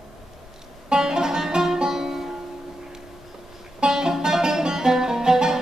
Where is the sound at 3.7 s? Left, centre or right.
Right.